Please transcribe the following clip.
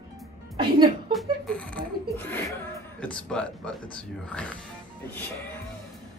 I know. It's butt, but it's you.